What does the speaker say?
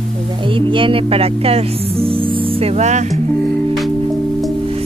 De ahí viene para acá, se va.